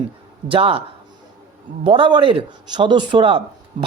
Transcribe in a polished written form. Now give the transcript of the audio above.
যা বরাবরের সদস্যরা।